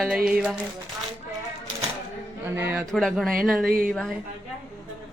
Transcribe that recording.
લઈ આવ્યા છે અને થોડા ઘણા એના લઈ આવ્યા છે.